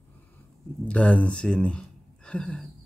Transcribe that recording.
Dan sini.